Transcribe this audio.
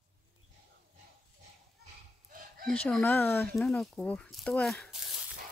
Nói chung nó của tôi.